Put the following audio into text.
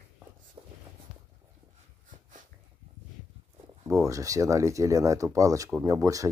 Боже, все налетели на эту палочку. У меня больше